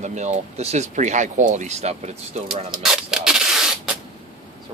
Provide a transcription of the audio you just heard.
The mill. This is pretty high quality stuff, but it's still run-of-the-mill stuff. So